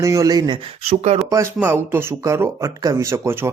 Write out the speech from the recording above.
લઈને સુકારો કપાસમાં આવતો સુકારો અટકાવી શકો છો.